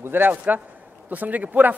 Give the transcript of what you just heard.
गुजरा उसका, तो समझो कि पूरा।